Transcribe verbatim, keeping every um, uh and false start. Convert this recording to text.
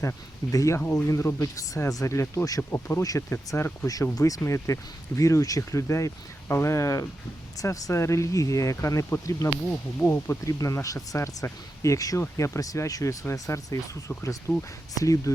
Диявол, він робить все для того, щоб опорочити церкву, щоб висміяти віруючих людей. Але це все релігія, яка не потрібна Богу. Богу потрібне наше серце. І якщо я присвячую своє серце Ісусу Христу, слідую.